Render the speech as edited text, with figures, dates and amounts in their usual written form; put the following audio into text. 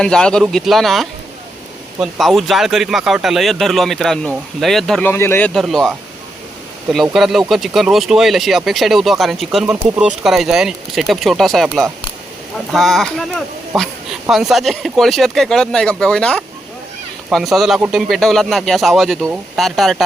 जाळ करू घेतला ना, पण पाऊस जाळ करीत माका वाटता लयच धरलो मित्रांनो, लयच धरलो म्हणजे लयच धरलो हा. तर लवकरात लवकर चिकन रोस्ट होईल अशी अपेक्षा ठेवतो, कारण चिकन पण खूप रोस्ट करायचं आहे आणि सेटअप छोटासा आहे आपला. हा, फणसाचे कोळशेत काही कळत नाही कंप्या, होय ना? फणसाचं लाकूड तुम्ही पेटवलात ना की असा आवाज येतो टार टार टार.